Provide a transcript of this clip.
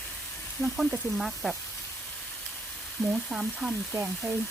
ลางคนก็สิมักแบบ หมูสามชั้นแกงใส่